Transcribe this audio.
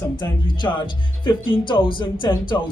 Sometimes we charge 15,000, 10,000.